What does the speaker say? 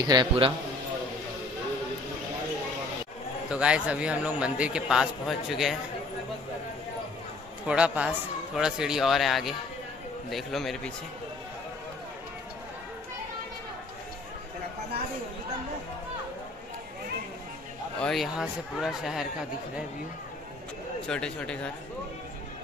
दिख रहा है पूरा। तो गाइस अभी हम लोग मंदिर के पास पहुंच चुके हैं, थोड़ा पास, थोड़ा सीढ़ी और है आगे, देख लो मेरे पीछे। और यहाँ से पूरा शहर का दिख रहा है व्यू, छोटे छोटे घर।